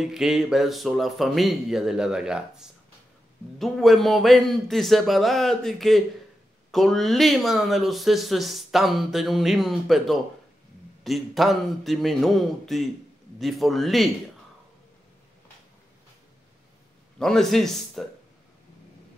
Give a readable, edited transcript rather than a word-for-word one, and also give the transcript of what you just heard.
Che verso la famiglia della ragazza. Due moventi separati che collimano nello stesso istante in un impeto di tanti minuti di follia. Non esiste.